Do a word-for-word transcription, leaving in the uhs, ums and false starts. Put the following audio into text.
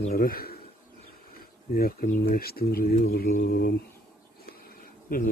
Yakınlaştırıyorum.